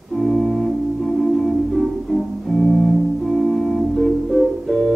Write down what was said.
(no speech)